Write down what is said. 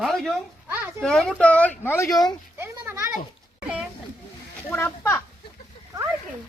நாளைக்கும். தேன் மிட்டாய் நாளைக்கும். சரி மாமா, நாளைக்கு. உங்களோட அப்பா யாருக்கு?